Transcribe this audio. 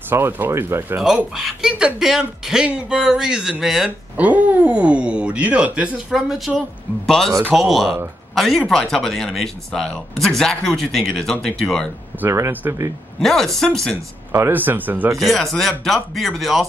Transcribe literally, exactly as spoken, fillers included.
Solid toys back then. Oh, he's the damn king for a reason, man. Ooh, do you know what this is from, Mitchell? Buzz, Buzz Cola. Cola. I mean, you can probably tell by the animation style. It's exactly what you think it is. Don't think too hard. Is it Ren and Stimpy? No, it's Simpsons. Oh, it is Simpsons, okay. Yeah, so they have Duff beer, but they also